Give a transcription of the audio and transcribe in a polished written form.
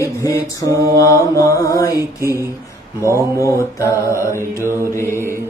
বেঁধেছ আমায় কি মমতার ডোরে।